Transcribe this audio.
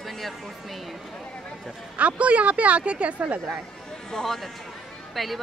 Husband air force में ही है। आपको यहाँ पे आके कैसा लग रहा है? बहुत अच्छा, पहली बार।